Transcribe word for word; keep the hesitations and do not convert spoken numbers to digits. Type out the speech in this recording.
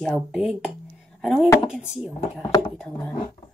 How big? I don't even can see. Oh my gosh, wait, hold on.